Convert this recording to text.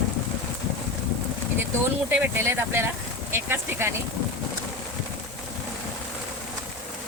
इथे दोन मुठे भेटलेले आहेत आपल्याला एकाच ठिकाणी.